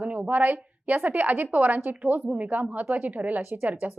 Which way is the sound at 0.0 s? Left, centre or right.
Right.